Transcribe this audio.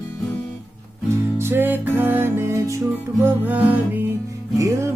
সেখানে ছুটবো ভাবি।